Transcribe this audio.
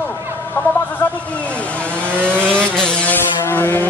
Kamu masuk sadiki.